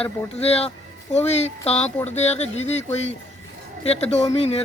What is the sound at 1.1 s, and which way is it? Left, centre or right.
Speech, left.